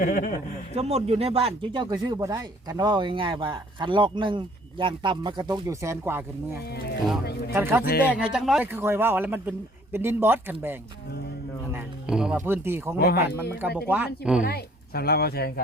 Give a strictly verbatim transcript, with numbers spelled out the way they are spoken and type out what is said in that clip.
สมมุติอยู่ในบ้านเจ้าก็ซื้อบ่ได้คันว่าง่ายๆว่าคันลอกหนึงอย่างต่ำมันก็ตกอยู่แสนกว่าขึ้นเมื่อ คันเขาสิแบ่งให้จังน้อยคือคอยว่าแล้วมันเป็นเป็นดินบอสคันแบ่ง นั่นนะเพราะว่าพื้นที่ของในบ้านมันมันก็บ่กว้าง มันสิบ่ได้ สำหรับเราแชร์